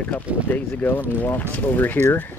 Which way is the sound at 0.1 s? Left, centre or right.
Left.